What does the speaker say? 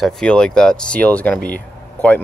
I feel like that seal is going to be quite